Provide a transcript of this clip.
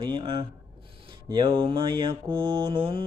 Yauma yakunu.